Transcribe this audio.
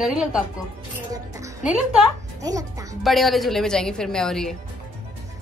नहीं लगता आपको? नहीं लगता। नहीं लगता? नहीं लगता। बड़े वाले झूले में जाएंगे फिर मैं और ये।